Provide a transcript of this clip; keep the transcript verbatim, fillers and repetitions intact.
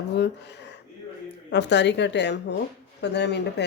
अफ्तारी का टाइम हो, पंद्रह मिनट।